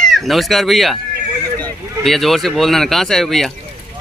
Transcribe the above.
नमस्कार भैया। भैया जोर से बोलना ना, कहाँ से आए हो भैया?